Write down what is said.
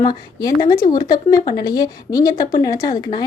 என் தங்கச்சி ஒரு தப்புமே பண்ணலையே, நீங்கள் தப்புன்னு நினச்சா அதுக்கு நான்.